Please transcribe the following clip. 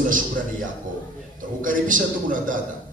Na shukrani yako. Tunakukaribisha ndugu na dada.